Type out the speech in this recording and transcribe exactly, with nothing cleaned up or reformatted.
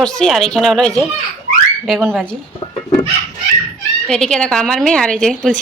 করছি। আর এখানে হলো এই যে বেগুন ভাজি। তো এদিকে দেখো আমার মেয়ে আর এই যে তুলসী।